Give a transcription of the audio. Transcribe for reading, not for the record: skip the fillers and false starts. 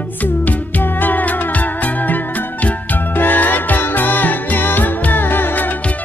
Sudah. Kadang.